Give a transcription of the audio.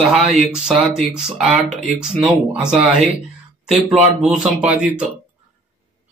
X7, X8, X9 असा आहे. ते प्लॉट भूसंपादित.